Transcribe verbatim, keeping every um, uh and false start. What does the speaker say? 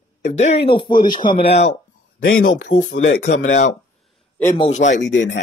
If there ain't no footage coming out, there ain't no proof of that coming out, it most likely didn't happen.